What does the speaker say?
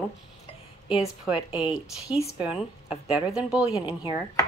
Is put a teaspoon of Better Than Bouillon in here.